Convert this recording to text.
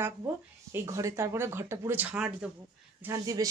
রাখবো এই ঘরে, তারপরে ঘরটা পুরো ঝাঁট দেবো, ঝাঁট দিয়ে বেশ।